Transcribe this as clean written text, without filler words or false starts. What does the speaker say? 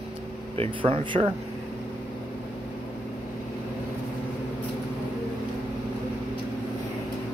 Big furniture.